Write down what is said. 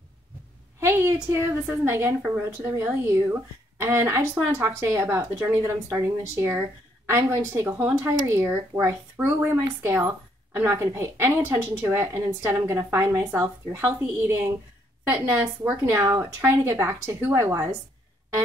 Hey YouTube, this is Megan from Road to the Real You, and I just want to talk today about the journey that I'm starting this year. I'm going to take a whole entire year where I threw away my scale. I'm not going to pay any attention to it, and instead I'm going to find myself through healthy eating, fitness, working out, trying to get back to who I was.